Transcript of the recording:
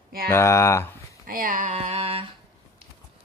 Ya. Nah. Ayah.